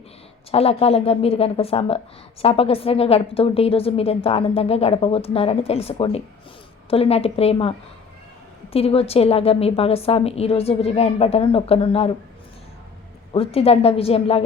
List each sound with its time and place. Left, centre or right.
0.5 s a woman's voice: left
13.3 s a woman's voice: left